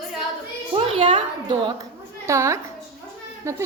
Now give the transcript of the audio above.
Порядок. Так.